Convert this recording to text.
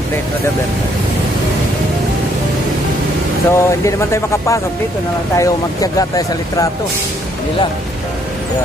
Dito, the. So, hindi naman tayo makapasok dito na lang tayo magtiyaga tayo sa litrato nila.